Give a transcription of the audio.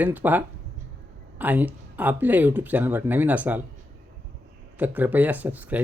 पहा आणि आपल्या यूट्यूब चॅनलवर नवीन असाल तर कृपया सबस्क्राईब.